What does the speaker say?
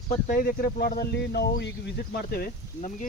25 ಎಕರೆ ಪ್ಲಾಟ್ದಲ್ಲಿ ನಾವು ಈಗ ವಿಸಿಟ್ ಮಾಡ್ತೇವೆ. ನಮಗೆ.